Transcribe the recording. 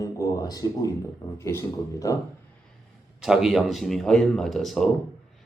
거 아시고 계신 겁니다. 자기 양심이 화인 맞아서.